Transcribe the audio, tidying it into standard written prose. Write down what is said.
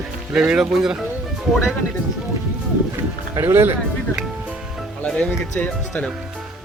ഇലവീഴാ പൂഞ്ചിറ അടിപൊളിയല്ലേ? വളരെ മികച്ച സ്ഥലം.